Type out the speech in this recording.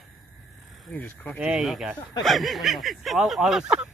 You just crushed There you go. I was.